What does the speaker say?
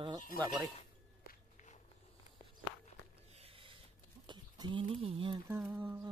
बाबरे कितनी।